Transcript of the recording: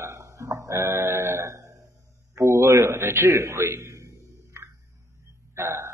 般若的智慧啊。